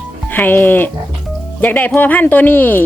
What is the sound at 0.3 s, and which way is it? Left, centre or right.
Speech, left.